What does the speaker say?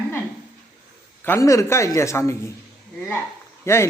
கண்ணு இருக்கா இல்லையா சாமிக்கு? இல்லை. ஏன்?